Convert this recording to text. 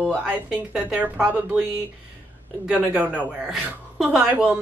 I think that they're probably gonna go nowhere. I will